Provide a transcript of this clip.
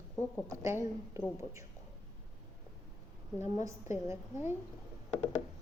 Таку коктейльну трубочку. Намастили клей.